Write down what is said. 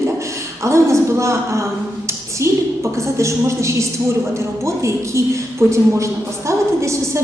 Але у нас була ціль показати, що можна ще й створювати роботи, які потім можна поставити десь у себе.